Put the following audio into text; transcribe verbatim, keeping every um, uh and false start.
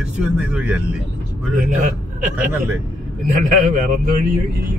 തിരിച്ചു വരുന്ന ഇതുവഴിയല്ലേ? ഒരു തന്നല്ലേ? പിന്നല്ല, വേറെന്ത് വഴി?